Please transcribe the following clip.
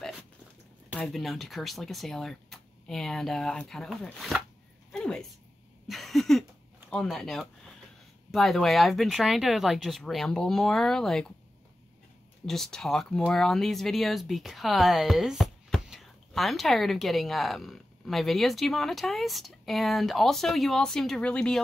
I've been known to curse like a sailor, and I'm kind of over it. Anyways, on that note, by the way, I've been trying to, like, just ramble more, like, just talk more on these videos because I'm tired of getting my videos demonetized, and also you all seem to really be